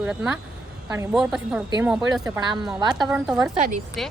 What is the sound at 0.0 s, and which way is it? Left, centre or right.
Speech, centre.